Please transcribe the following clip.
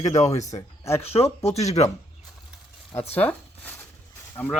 দেওয়া হয়েছে 125 গ্রাম। আচ্ছা, আমরা।